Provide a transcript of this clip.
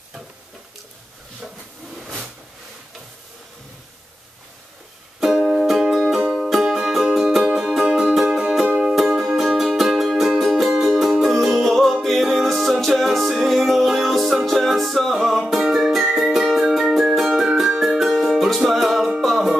Walking in the sunshine, sing a little sunshine song. Put a smile upon.